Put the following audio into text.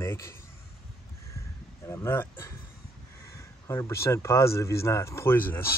Snake, and I'm not 100% positive he's not poisonous.